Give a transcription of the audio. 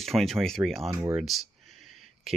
2023 onwards.